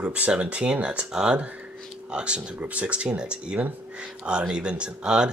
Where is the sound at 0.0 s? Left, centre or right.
Centre.